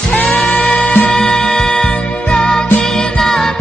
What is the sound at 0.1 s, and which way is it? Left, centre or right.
Music, left.